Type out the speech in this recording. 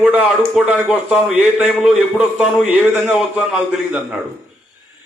కూడా అడుక్కోవడానికి వస్తాను, ఏ టైంలో ఎప్పుడు వస్తాను, ఏ విధంగా వస్తాను నాకు తెలియదు అన్నాడు.